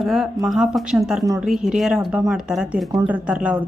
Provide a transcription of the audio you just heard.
ಮಹಾಪಕ್ಷ ಅಂತಾರೆ ನೋಡ್ರಿ, ಹಿರಿಯರ ಹಬ್ಬ ಮಾಡ್ತಾರ, ತೀರ್ಕೊಂಡಿರ್ತಾರಲ್ಲ ಅವ್ರದ್ದು.